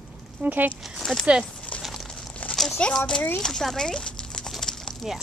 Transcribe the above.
Okay, what's this? What's this? Strawberry. Strawberry? Yeah.